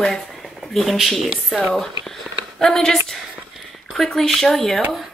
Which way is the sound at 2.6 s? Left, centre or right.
Centre.